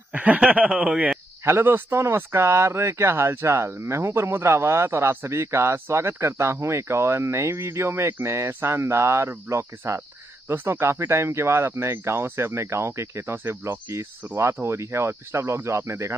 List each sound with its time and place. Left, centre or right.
0.1 s speech: right
1.4 s speech: right